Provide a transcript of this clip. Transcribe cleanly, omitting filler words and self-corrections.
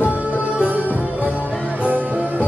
(no speech)